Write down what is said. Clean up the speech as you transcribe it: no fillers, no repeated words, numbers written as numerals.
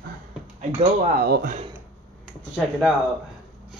I go out to check it out.